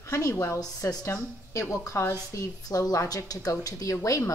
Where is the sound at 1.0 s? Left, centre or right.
Left.